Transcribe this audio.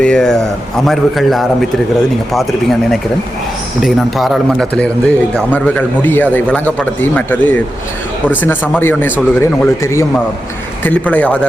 அமர்வுகள் ஆரம்பித்திருக்கிறது. நீங்கள் பார்த்துருப்பீங்கன்னு நினைக்கிறேன். இன்றைக்கு நான் பாராளுமன்றத்திலிருந்து இந்த அமர்வுகள் முடிய அதை விளங்கப்படுத்தி மற்றது ஒரு சின்ன சம்மரி ஒன்றை சொல்லுகிறேன். உங்களுக்கு தெரியும், தெல்லிப்பளை ஆதார